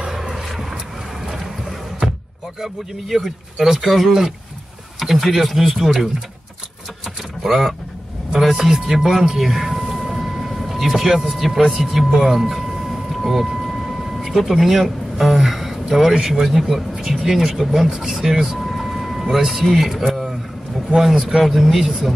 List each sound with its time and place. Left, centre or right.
0.0 s vehicle: centre
1.2 s boat: centre
2.6 s speech: centre
7.4 s speech: centre
13.1 s vehicle: centre
14.4 s speech: centre
18.6 s vehicle: centre
19.3 s speech: centre